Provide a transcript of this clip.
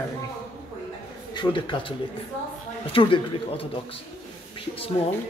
Through the Catholic, through the Greek Orthodox, small.